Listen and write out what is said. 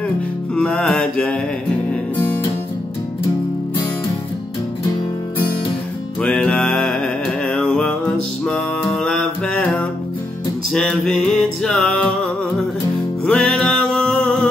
My dad. When I was small, I felt 10 feet tall. When I